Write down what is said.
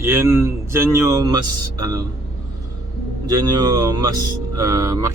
Yan, dyan nyo mas, ano, dyan nyo mas.